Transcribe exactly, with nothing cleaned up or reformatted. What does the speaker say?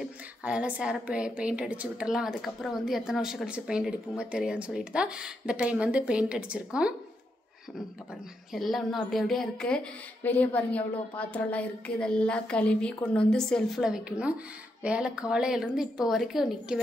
அதனால் சேர பெ பெயிண்ட் அடித்து விட்டுறலாம். அதுக்கப்புறம் வந்து எத்தனை வருஷம் கழிச்சு பெயிண்ட் அடிப்போமோ தெரியாதுன்னு சொல்லிட்டு தான் இந்த டைம் வந்து பெயிண்ட் அடிச்சிருக்கோம். இங்கே பாருங்கள், எல்லாம் இன்னும் அப்படியே அப்படியே இருக்குது. வெளியே பாருங்கள் எவ்வளோ பாத்திரம்லாம் இருக்குது. இதெல்லாம் கழுவி கொண்டு வந்து செல்ஃபில் வைக்கணும். வேலை காலையிலேருந்து இப்போ வரைக்கும் நிற்கவே.